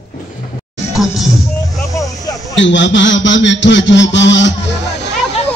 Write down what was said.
Kòtì. Ìwà máa bá mi tọ́jú ọba wa.